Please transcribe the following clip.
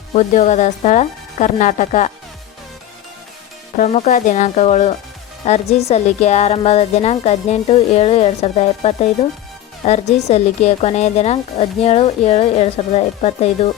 ಉದ್ಯೋಗದ ಸ್ಥಳ ಕರ್ನಾಟಕ. ಪ್ರಮುಖ ದಿನಾಂಕಗಳು: ಅರ್ಜಿ ಸಲ್ಲಿಕೆ ಆರಂಭದ ದಿನಾಂಕ 18-7-2025. ಅರ್ಜಿ ಸಲ್ಲಿಕೆಯ ಕೊನೆಯ ದಿನಾಂಕ 17-7-2025.